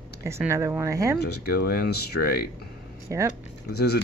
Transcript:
There's another one of him. Just go in straight. Yep. This is a